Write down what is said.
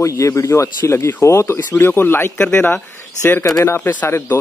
ये वीडियो अच्छी लगी हो तो इस वीडियो को लाइक कर देना, शेयर कर देना अपने सारे दोस्तों।